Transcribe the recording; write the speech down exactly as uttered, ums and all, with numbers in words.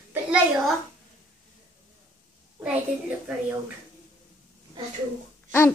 But Leia, they didn't look very old at all. And